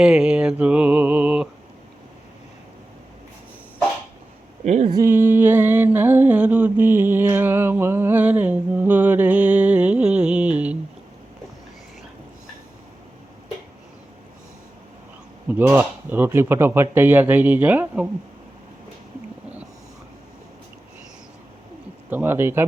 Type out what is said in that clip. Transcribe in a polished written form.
જો એ રુદિયા મારે રે. જો રોટલી ફટોફટ તૈયાર થઈ રહી છે. તમારે રેખા.